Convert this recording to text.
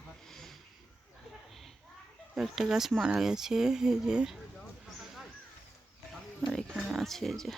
একটা গাছ মারা গেছে এই যে, আর এখানে আছে এই যে।